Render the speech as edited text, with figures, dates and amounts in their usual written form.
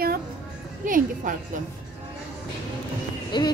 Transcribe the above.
Yap, rengi farklı. Evet.